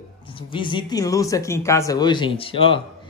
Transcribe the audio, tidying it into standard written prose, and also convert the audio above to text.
Visita ilustre aqui em casa hoje, gente, ó.